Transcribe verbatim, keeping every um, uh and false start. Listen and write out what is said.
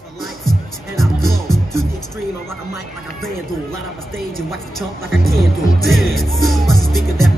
Lights and I blow to the extreme. I rock a mic like a vandal, light up a stage and wax a chump like a candle. Dance, crush a speaker that.